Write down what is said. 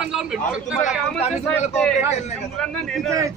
जाऊन भेटू शकतो. आम्ही तुम्हाला cooperate केलं नाही का? मुलांना नेणं.